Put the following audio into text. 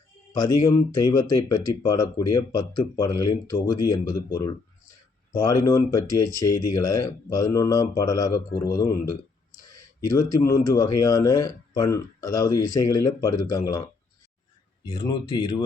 பதிகம் தெய்வத்தை பற்றி பாடக்கூடிய 10 பாடல்களின் தொகுதி என்பது பொருள். பாடினோன் பற்றிய செய்திகளை 11ஆம் பாடலாக கூறுவதும் உண்டு. 23 வகையான பண், அதாவது இசைகளில் பாடியிருக்காங்களாம். 220.